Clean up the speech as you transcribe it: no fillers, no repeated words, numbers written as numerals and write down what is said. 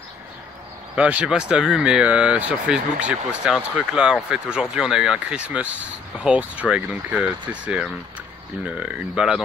Bah, je sais pas si t'as vu, mais sur Facebook j'ai posté un truc là. En fait, aujourd'hui on a eu un Christmas Horse Trek, donc tu sais, c'est une balade.